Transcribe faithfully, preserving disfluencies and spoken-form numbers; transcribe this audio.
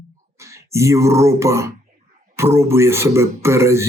Європа пробує себе перезібрати.